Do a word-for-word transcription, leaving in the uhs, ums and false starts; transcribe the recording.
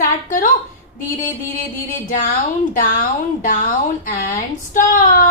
Start करो, धीरे धीरे धीरे down down down and stop.